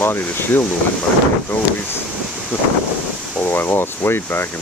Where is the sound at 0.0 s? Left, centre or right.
Left.